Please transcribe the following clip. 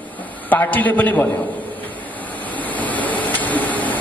पार्टीले पनि भन्यो।